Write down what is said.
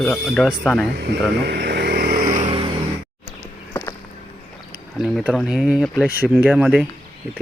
डळस्थान आहे मित्रांनो. आणि मित्रांनो, हे आपल्या शिमग्यामध्ये इथे.